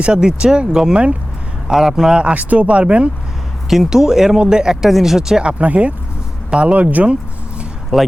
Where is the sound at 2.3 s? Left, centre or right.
Right.